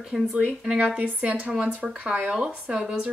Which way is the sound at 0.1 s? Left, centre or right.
Centre.